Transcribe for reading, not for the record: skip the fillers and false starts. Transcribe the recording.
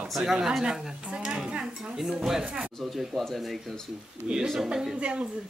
吃看看，吃看看。吃看看，因为外来的时候就会挂在那一棵树，午夜松灯这样子。